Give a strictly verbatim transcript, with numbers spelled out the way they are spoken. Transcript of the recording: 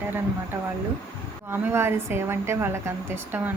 అనమాట వాళ్ళు. స్వామివారి సేవ అంటే వాళ్ళకి అంత ఇష్టం.